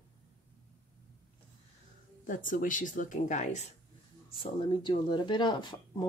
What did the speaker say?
That's the way she's looking, guys. So let me do a little bit of more.